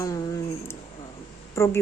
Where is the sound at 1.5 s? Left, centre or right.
Centre.